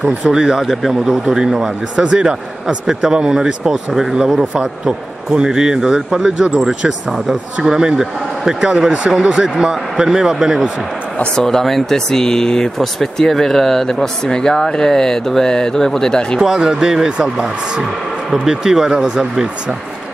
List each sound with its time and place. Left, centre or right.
0.0 s a man's voice: centre
1.2 s a man's voice: centre
11.3 s speech: centre
16.3 s a man's voice: centre